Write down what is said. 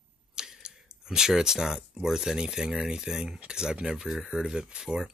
I'm sure it's not worth anything or anything because I've never heard of it before.